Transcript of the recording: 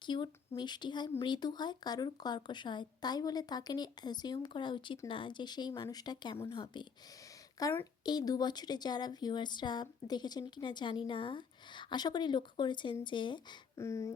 Cute, মিষ্টি হয়, মৃদু হয়, কারুর কর্কশ হয়। তাই বলে তাকে নিয়ে অ্যাজিউম করা উচিত না যে সেই মানুষটা কেমন হবে। কারণ এই 2 বছরে যারা ভিউয়ার্সরা দেখেছেন কিনা জানি না, আশা করি লক্ষ্য করেছেন যে।